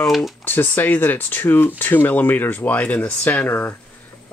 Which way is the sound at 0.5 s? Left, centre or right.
Left.